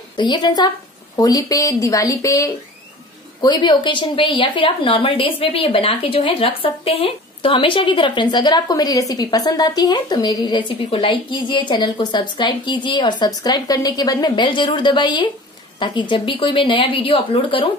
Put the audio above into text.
तो ये फ्रेंड्स आप होली पे, दिवाली पे, कोई भी ओकेशन पे या फिर आप नॉर्मल डेज पे भी ये बना के जो है रख सकते हैं। तो हमेशा की तरह फ्रेंड्स, अगर आपको मेरी रेसिपी पसंद आती है तो मेरी रेसिपी को लाइक कीजिए, चैनल को सब्सक्राइब कीजिए और सब्सक्राइब करने के बाद में बेल जरूर दबाइए ताकि जब भी कोई मैं नया वीडियो अपलोड करूं।